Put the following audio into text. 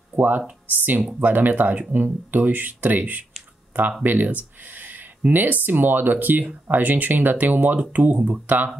4, 5. Vai dar metade. 1, 2, 3. Tá? Beleza. Nesse modo aqui, a gente ainda tem o modo turbo, tá?